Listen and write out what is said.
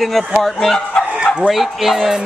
In an apartment, great in.